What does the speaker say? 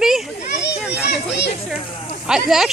I actually.